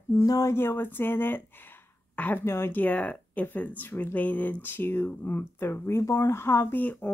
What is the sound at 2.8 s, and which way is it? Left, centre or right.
Speech, left.